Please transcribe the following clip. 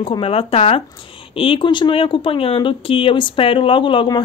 Como ela tá. E continuem acompanhando que eu espero logo logo.